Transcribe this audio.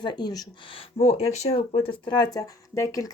За іншу. Бо якщо ви будете старатися декілька